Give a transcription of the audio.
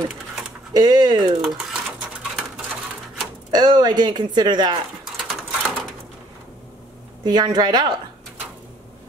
Ew. Oh, I didn't consider that. The yarn dried out.